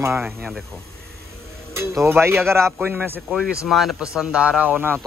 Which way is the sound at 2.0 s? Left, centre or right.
Centre.